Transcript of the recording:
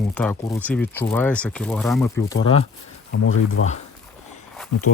Так, у руці відчувається кілограми півтора, а може й два. Ну, то.